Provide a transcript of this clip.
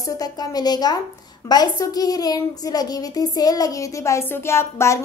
तक का मिलेगा। 2200 की ही रेंज लगी हुई थी, सेल लगी हुई थी 2200 की। आप बार्गेनिंग।